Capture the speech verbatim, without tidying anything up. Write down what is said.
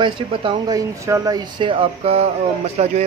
Step बताऊंगा, इंशाल्लाह इससे आपका मसला जो है।